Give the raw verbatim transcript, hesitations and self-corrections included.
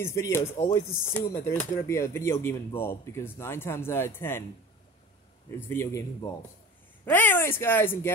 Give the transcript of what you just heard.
These videos, always assume that there's gonna be a video game involved, because nine times out of ten, there's video games involved. But anyways, guys and gals,